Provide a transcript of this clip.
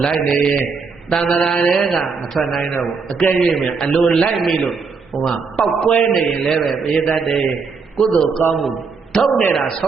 လိုက်နေရင် တန်တရာတွေကမထွက်နိုင်တော့ဘူး။ အကဲ၍မြအလိုလိုက်မိလို့ ဟိုမှာပောက်ကွဲနေရင်လည်းပဲ ပရိသတ်တွေ ကုသိုလ်ကောင်းမှုထုတ်နေတာ။